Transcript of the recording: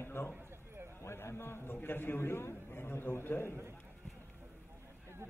Maintenant, donc café au lait, gagnante à Auteuil.